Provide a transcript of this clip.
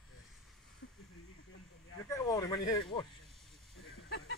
You'll get a warning when you hear it whoosh.